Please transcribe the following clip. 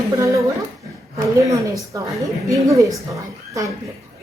అప్పుడల్లో కూడా పల్లి నూనె వేసుకోవాలి, ఇంగు వేసుకోవాలి తాలింపులో.